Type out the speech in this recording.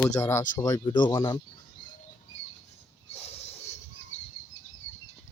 যারা সবাই ভিডিও বানান।